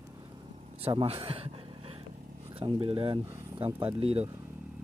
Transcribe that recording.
Sama Kang Bildan, Kang Padli tuh.